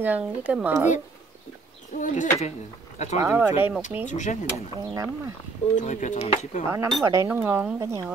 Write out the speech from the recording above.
Gân với cái mỡ. Qu'est-ce que tu fais? Attends, Bỏ vào đây một miếng. Tu me gênes, Hélène. Nấm à. Tu aurais pu attendre un petit peu. Bỏ nấm vào đây nó ngon cả nhà.